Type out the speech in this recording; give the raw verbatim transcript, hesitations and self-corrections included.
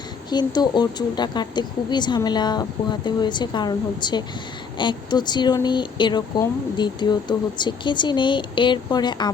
কিন্তু ওর চুলটা কাটতে খুবই ঝামেলা পোহাতে হয়েছে, কারণ হচ্ছে এক তো চিরুনি এরকম, দ্বিতীয়ত হচ্ছে কেচি নেই, এরপরে।